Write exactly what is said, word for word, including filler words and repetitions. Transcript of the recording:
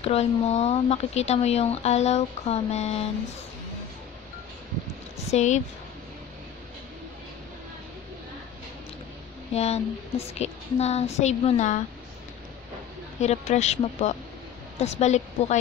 Scroll mo, makikita mo yung allow comments. Save. Yan. Na-save mo na. I-refresh mo po. Tapos balik po kayo.